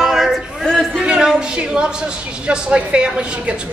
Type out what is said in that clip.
You know, she loves us. She's just like family. She gets